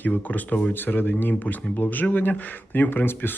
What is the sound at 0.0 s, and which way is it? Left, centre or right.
Speech, left.